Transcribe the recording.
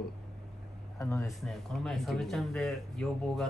あのですね、この前サブチャンで要望があ